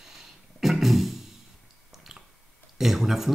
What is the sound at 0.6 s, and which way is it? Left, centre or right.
Music, centre.